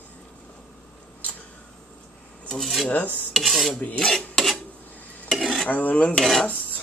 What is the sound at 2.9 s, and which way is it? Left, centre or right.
Filing, left.